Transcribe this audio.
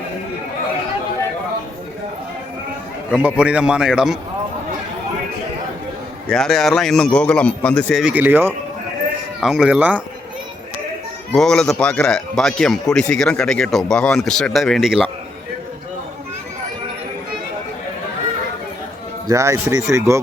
ரொம்ப புனிதமான இடம். யார் யாரெல்லாம் இன்னும் கோகுலம் வந்து சேவிக்கலையோ அவங்களுக்கெல்லாம் கோகுலத்தை பார்க்குற பாக்கியம் கூடி சீக்கிரம் கிடைக்கட்டும். பகவான் கிருஷ்ணர்கிட்ட வேண்டிக்கலாம். ஜாய் ஸ்ரீ ஸ்ரீ.